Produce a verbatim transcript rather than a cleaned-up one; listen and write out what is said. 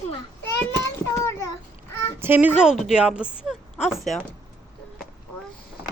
Temiz oldu diyor ablası. Asya.